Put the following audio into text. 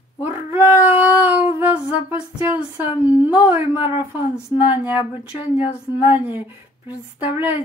Ура! У нас запустился новый марафон знаний, обучение знаний. Представляете?